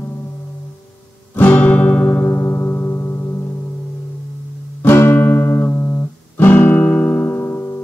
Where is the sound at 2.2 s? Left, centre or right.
Left.